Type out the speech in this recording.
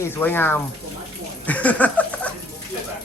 สวยงาม